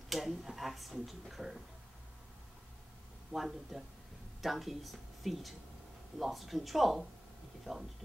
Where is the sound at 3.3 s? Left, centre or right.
Centre.